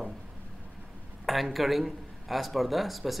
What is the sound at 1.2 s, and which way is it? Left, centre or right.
Speech, centre.